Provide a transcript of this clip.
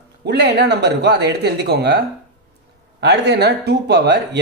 உள்ள என்ன நம்பர் இருக்கோ அதை எடுத்து எழுதிக்கோங்க. அடுத்து என்ன 2 பவர்.